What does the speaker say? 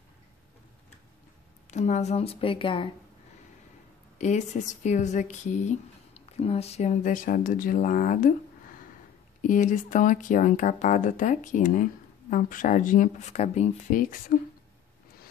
Então, nós vamos pegar esses fios aqui, que nós tínhamos deixado de lado, e eles estão aqui, ó, encapados até aqui, né? Dá uma puxadinha pra ficar bem fixo.